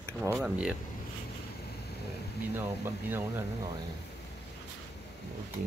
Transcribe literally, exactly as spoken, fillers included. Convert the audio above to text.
Cái mẫu làm việc Pino Bambino lên nó ngồi. Chuyện.